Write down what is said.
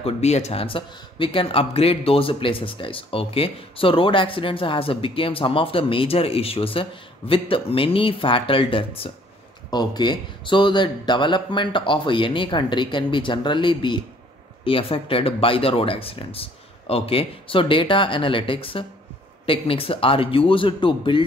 Could be a chance we can upgrade those places, guys. Okay, so road accidents has become some of the major issues with many fatal deaths. Okay, so the development of any country can be generally be affected by the road accidents. Okay, so data analytics techniques are used to build